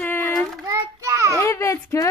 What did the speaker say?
Tamam, Evet.